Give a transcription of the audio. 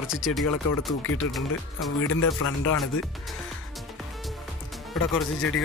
കുറച്ച് ചെടികളൊക്കെ ഇവിടെ തൂക്കിയിട്ടിട്ടുണ്ട്. വീടിന്റെ ഫ്രണ്ടാണിത്. ഇവിടെ കുറച്ച് ചെടികൾ.